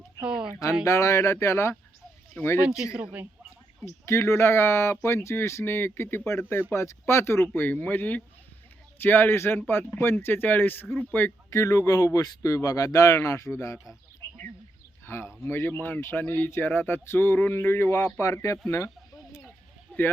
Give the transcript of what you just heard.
हो. आणि दळायला त्याला म्हणजे 25 रुपये. किलोला 25ने किती पडतंय? 5 5 रुपये, म्हणजे 40 आणि 5 45 रुपये किलो गहू बसतोय बघा दळणा सुद्धा आता. हा, म्हणजे माणसाने विचार आता चोरून वापरत्यात ना. त्या.